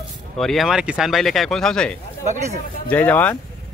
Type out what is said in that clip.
और ये हमारे किसान भाई लेके आए, कौन सा से? बकड़ी से। जय जवान।